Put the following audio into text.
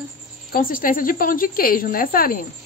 Consistência de pão de queijo, né, Sarinha?